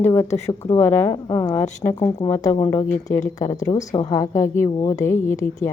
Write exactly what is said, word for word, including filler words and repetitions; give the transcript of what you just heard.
ಇವತ್ತು ಶುಕ್ರವಾರ, ಅರಿಶಿನ ಕುಂಕುಮ ತಗೊಂಡೋಗಿ ಅಂತೇಳಿ ಕರೆದ್ರು. ಸೊ ಹಾಗಾಗಿ ಹೋದೆ. ಈ ರೀತಿ.